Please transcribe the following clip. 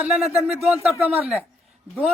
मारल्यानंतर मी दोन चपटा मारल्या, दोन.